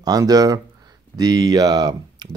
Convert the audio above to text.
under the